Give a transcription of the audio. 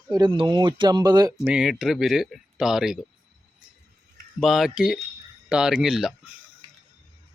ഒരു 150 മീറ്റർ ഇവർ ടാർ ചെയ്തു, ബാക്കി ടാറിങ്ങില്ല.